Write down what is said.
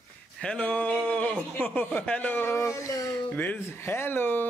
Hello hello, hello.